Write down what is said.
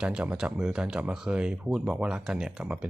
การกลับมาจับมือการกลับมาเคยพูดบอกว่ารักกันเนี่ยกลับมาเป็น